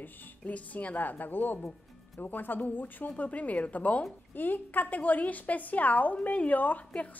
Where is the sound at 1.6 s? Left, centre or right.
Centre.